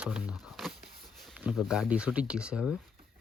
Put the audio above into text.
તોડી નાખો. ગાડી છૂટી ગઈ છે હવે.